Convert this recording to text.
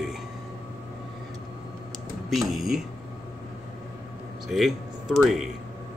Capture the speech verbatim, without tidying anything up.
B, see, three.